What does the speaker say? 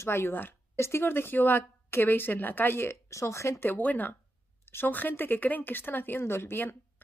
Va a ayudar. Testigos de Jehová que veis en la calle son gente buena, son gente que creen que están haciendo el bien.